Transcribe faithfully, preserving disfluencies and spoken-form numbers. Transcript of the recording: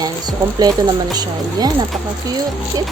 So, kompleto naman na siya. Yan, napaka-cute. Cute.